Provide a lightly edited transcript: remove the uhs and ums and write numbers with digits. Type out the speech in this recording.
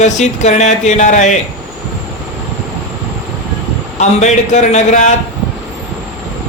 विकसित करण्यात येणार आहे. आंबेडकर नगरात.